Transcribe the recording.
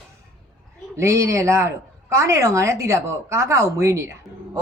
လေးရင်နဲ့လားတော့ကားနဲ့တော့ငါလည်းသိတာပေါ့ကားကကိုမွေးနေတာ။